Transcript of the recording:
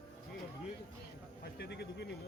তো ভিড় ফার্স্টের দিকে ঢুকিনি।